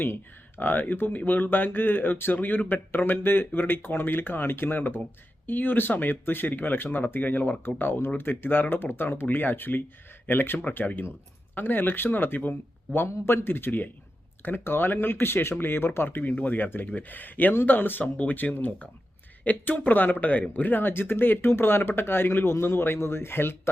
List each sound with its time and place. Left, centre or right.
0.0 s speech: left